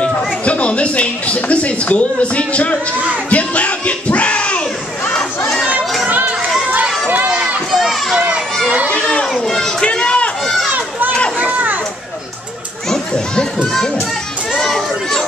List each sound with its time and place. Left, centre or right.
0.0 s speech: left
3.3 s a sound: left
5.1 s crowd: centre
7.7 s children playing: centre
9.4 s run: centre
10.4 s run: centre
10.7 s run: right
11.3 s children playing: right
14.6 s children playing: centre